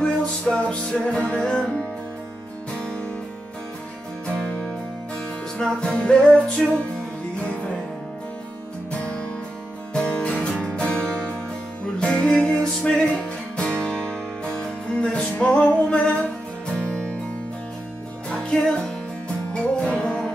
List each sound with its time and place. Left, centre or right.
0.0 s music: centre
4.4 s music: left
9.9 s music: centre
18.3 s music: centre